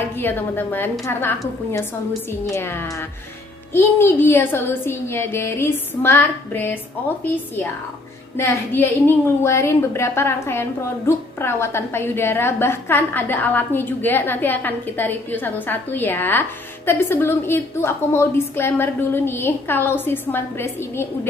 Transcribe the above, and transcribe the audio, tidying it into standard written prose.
Lagi ya teman-teman, karena aku punya solusinya. Ini dia solusinya dari Smart Breast Official. Nah, dia ini ngeluarin beberapa rangkaian produk perawatan payudara, bahkan ada alatnya juga. Nanti akan kita review satu-satu ya. Tapi sebelum itu aku mau disclaimer dulu nih, kalau si Smart Breast ini udah